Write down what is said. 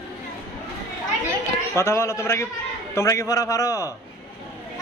কথা বলো, তোমরা কি পড়া পারো?